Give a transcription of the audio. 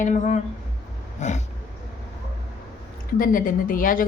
नमः. धन्य धन्य ते या.